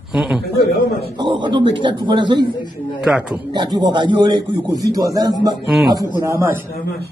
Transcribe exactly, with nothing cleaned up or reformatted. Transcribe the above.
Mm-mm. Kwa beki tatu kwa nazo hizi Tatu. Tatu, yuko Kajole, yuko Zito wa Zanzibar, alafu yuko na Amasha.